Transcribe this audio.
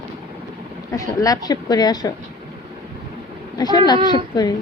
আসো, love shape করে আসো, আসো লাভ শেপ করে।